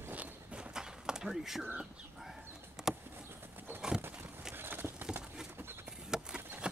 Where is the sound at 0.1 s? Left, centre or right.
Right.